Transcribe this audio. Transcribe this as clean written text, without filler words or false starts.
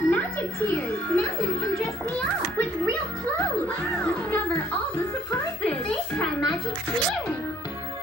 Magic Tears! Now you can dress me up with real clothes. Wow. Discover all the surprises. They cry magic tears.